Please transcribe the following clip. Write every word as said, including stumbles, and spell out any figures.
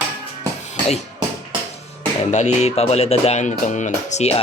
Ay. Ayan, bali, papaladadaan itong ano, C R.